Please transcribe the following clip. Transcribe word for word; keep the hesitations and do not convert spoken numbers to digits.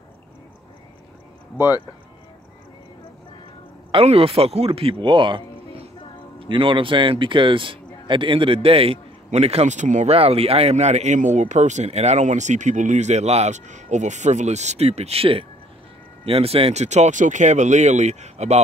But I don't give a fuck who the people are. You know what I'm saying? Because at the end of the day, when it comes to morality, I am not an immoral person, and I don't want to see people lose their lives over frivolous, stupid shit. You understand? To talk so cavalierly about